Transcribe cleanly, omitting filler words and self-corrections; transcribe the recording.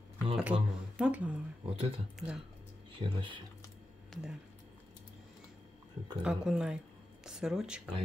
Ну, отламывай. Ну, отламывай. Вот это? Да. Хера себе. Да. Окунай сырочек. А.